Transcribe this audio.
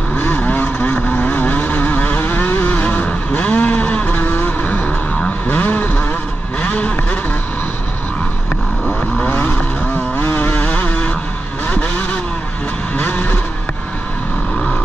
(no speech)